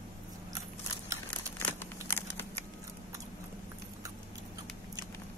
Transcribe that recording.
(no speech)